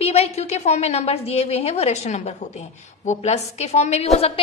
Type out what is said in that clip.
P by Q के form में numbers दिए हुए हैं वो रेशनल नंबर होते हैं। वो प्लस के फॉर्म में भी हो सकते हैं।